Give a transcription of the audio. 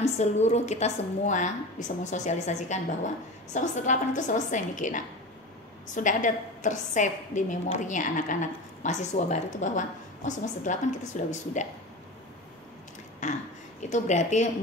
Seluruh kita semua bisa mensosialisasikan bahwa semester 8 itu selesai nih Kina. Sudah ada tersave di memorinya anak-anak mahasiswa baru itu bahwa oh semester 8 kita sudah wisuda. Nah, itu berarti.